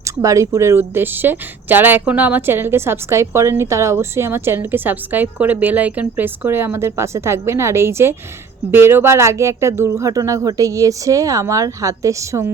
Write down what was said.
বারুইপুরের উদ্দেশ্যে। যারা এখনও আমার চ্যানেলকে সাবস্ক্রাইব করেননি তারা অবশ্যই আমার চ্যানেলকে সাবস্ক্রাইব করে bell icon press করে আমাদের পাশে থাকবেন। আর এই যে বেরোবার আগে একটা দুর্ঘটনা ঘটে গিয়েছে আমার হাতের সঙ্গে।